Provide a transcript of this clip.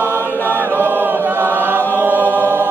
La.